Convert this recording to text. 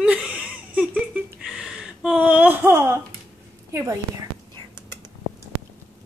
Oh. Here, buddy bear. Here.